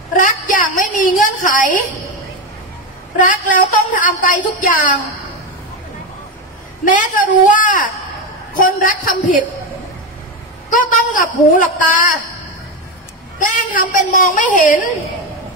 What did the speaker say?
รักอย่างไม่มีเงื่อนไข รักแล้วต้องทำไปทุกอย่าง แม้จะรู้ว่าคนรักทำผิด ก็ต้องหลับหูหลับตา แกล้งทำเป็นมองไม่เห็น